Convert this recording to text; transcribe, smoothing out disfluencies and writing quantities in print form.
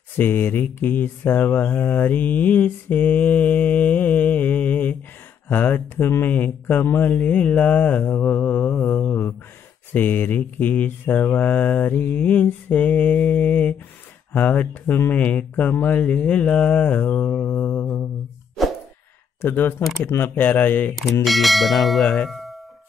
शेर की सवारी से हाथ में कमल लाओ, शेर की सवारी से हाथ में कमल लाओ। तो दोस्तों कितना प्यारा ये हिंदी गीत बना हुआ है।